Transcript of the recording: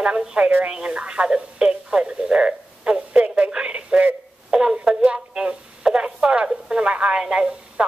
And I'm in catering, and I had this big plate of dessert, a big, big plate of dessert. And I'm just like walking, and then I saw her out the corner of my eye, and I stopped.